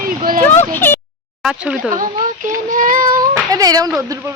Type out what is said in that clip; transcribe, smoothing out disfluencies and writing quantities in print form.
আর ছবি তুলবো। এটা এরকম রোদ্দুর।